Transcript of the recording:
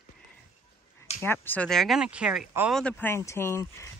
Yep, so they're gonna carry all the plantain.